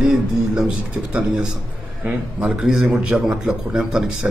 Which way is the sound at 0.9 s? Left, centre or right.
Centre.